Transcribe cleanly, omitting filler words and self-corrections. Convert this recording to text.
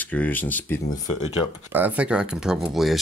Screws and speeding the footage up. But I figure I can probably